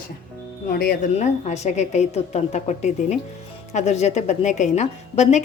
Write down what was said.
ನೋಡಿ, ಅದನ್ನು ಆಶೆಗೆ ಕೈ ತುತ್ತು ಅಂತ ಕೊಟ್ಟಿದ್ದೀನಿ. ಅದ್ರ ಜೊತೆ ಬದನೆಕಾಯಿನ.